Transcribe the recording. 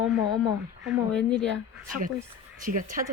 어머, 어머, 어머, 웬일이야. 찾고 있어. 지가 찾아.